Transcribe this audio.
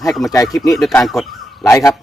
ให้กำลังใจคลิปนี้ด้วยการกดไลค์ครับ